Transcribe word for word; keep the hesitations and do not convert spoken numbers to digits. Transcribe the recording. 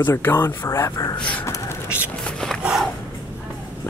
They're gone forever.